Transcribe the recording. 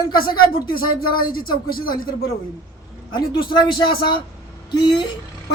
कसं काय फुटते साहेब, जरा याची चौकशी झाली तर बरं होईल. आणि दुसरा विषय असा की.